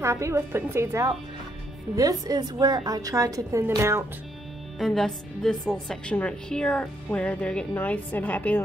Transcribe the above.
Happy with putting seeds out. This is where I try to thin them out, and that's this little section right here where they're getting nice and happy.